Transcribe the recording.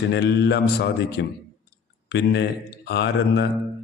എല്ലാം സാധിക്കും. പിന്നെ ആരെന്ന്?